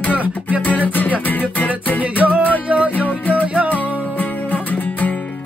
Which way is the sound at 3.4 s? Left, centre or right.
Right.